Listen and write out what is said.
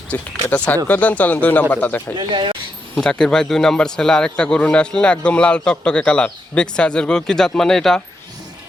জি, এটা সাইড করে দেন, চলেন 2 নাম্বারটা দেখাই। জাকির ভাই 2 নাম্বার ছেলে আরেকটা গরু নিয়ে আসলেন, একদম লাল টকটকে কালার, বিগ সাইজের গরু। কি জাত মানে এটা?